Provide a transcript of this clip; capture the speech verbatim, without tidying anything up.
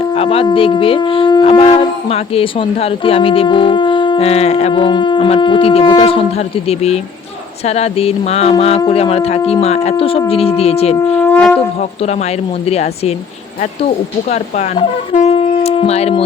আবার দেখবে, আবার মাকে সন্ধ্যা আরতি আমি দেব এবং আমার পতি দেবতা সন্ধ্যা আরতি দেবে। সারাদিন মা মা করে আমরা থাকি। মা এত সব জিনিস দিয়েছেন, এত ভক্তরা মায়ের মন্দিরে আসেন, এত উপকার পান মায়ের।